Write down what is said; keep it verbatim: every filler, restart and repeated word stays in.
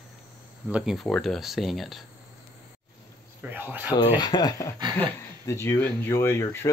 I'm looking forward to seeing it. It's very hot up So, there. did you enjoy your trip?